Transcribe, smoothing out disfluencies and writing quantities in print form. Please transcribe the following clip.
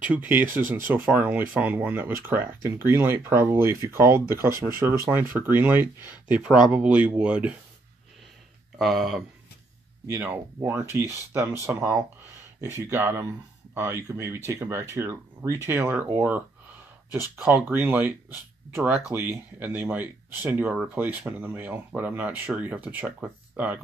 Two cases, and so far I only found one that was cracked. And Greenlight probably, if you called the customer service line for Greenlight, they probably would, you know, warranty them somehow. If you got them, you could maybe take them back to your retailer or just call Greenlight directly and they might send you a replacement in the mail. But I'm not sure. You have to check with